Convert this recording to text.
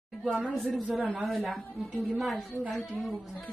Kwami angizile ukuzolwa nawe la. Ngidinga imali, ingane idinga ingubo zakhe.